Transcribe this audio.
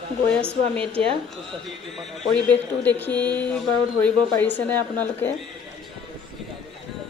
গৈ আছোঁ আমি এতিয়া। পৰিৱেশটো দেখি বাৰু ধৰিব পাৰিছেনে আপোনালোকে?